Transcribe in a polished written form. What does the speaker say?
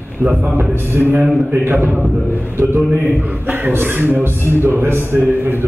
La femme palestinienne est capable de donner aussi, mais aussi de rester et de